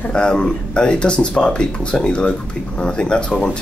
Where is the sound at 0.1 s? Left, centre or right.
Centre.